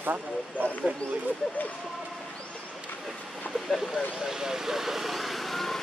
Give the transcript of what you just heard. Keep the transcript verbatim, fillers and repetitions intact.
Hả?